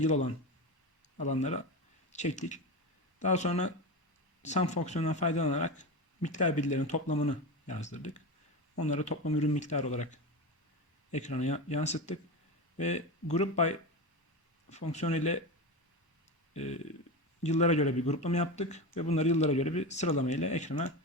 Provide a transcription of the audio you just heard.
Yıl olan alanlara çektik. Daha sonra sum fonksiyonundan faydalanarak miktar bilgilerinin toplamını yazdırdık. Onları toplam ürün miktarı olarak ekrana yansıttık. Ve group by fonksiyonu ile yıllara göre bir gruplama yaptık ve bunları yıllara göre bir sıralama ile ekrana.